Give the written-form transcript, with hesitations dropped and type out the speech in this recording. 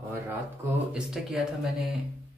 और रात को स्टे किया था मैंने।